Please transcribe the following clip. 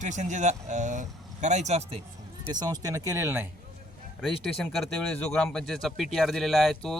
Registration जे करायचं असते ते संस्थेनं केलेलं नाही. रजिस्ट्रेशन करते वेळेस जो ग्रामपंचायतचा PTR दिलेला आहे तो.